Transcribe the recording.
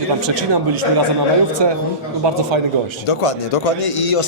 Tam przecinam, byliśmy razem na majówce, no bardzo fajny gość. Dokładnie, dokładnie i